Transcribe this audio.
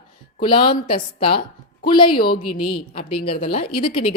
குலாந்தஸ்தா, குலயோகினி அப்படிங்கிறதெல்லாம் இதுக்கு.